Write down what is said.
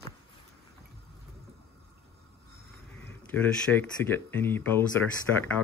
Give it a shake to get any bubbles that are stuck out.